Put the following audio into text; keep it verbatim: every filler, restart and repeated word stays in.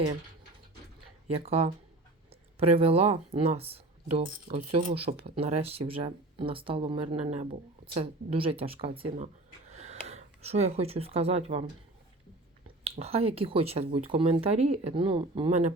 Яка привела нас до оцього, щоб нарешті вже настало мирне небо. Це дуже тяжка ціна. Що я хочу сказати вам? Хай які хоч зараз будуть коментарі. Ну, в мене.